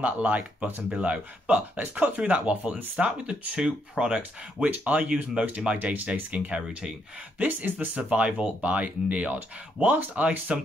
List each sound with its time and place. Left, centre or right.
0.0 s speech: right
3.1 s speech: centre
4.2 s speech: right; by 7.0 s centre
7.3 s speech: right